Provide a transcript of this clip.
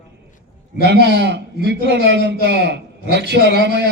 ನನ್ನ ಮಿತ್ರರಾದಂತ ರಕ್ಷಾ ರಾಮಯ್ಯ.